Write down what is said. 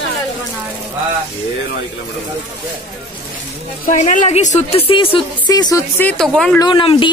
Final ಆಗಿ ಸುತ್ತಿಸಿ ಸುತ್ತಿಸಿ ಸುತ್ತಿಸಿ ತಗೊಂಡ್ಲು ನಮ್ D.